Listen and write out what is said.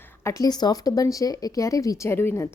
આટલી સોફ્ટ બનશે એ ક્યારેય વિચાર્યું નહોતું.